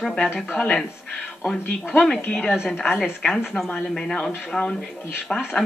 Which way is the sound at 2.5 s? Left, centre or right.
Centre.